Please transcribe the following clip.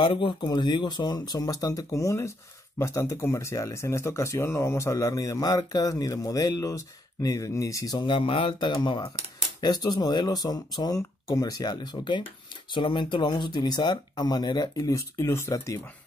Embargo, como les digo, son bastante comunes, bastante comerciales. En esta ocasión no vamos a hablar ni de marcas, ni de modelos, ni si son gama alta, gama baja. Estos modelos son comerciales, ¿ok? Solamente lo vamos a utilizar a manera ilustrativa.